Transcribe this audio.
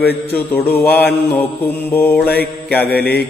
വെച്ചു തൊടുവാൻ നോക്കുമ്പോളേക്കകലെ.